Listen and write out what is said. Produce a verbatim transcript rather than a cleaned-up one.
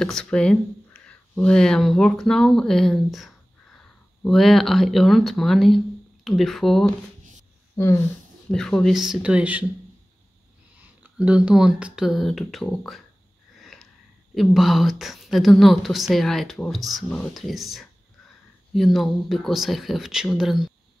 Explain where I work now and where I earned money before mm, before this situation. I don't want to, to talk about, I don't know to say right words about this, you know, because I have children.